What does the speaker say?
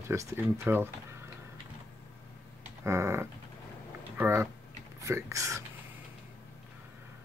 Just Intel graphics.